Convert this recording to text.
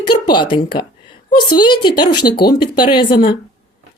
Кирпатенька, у свиті та рушником підперезана.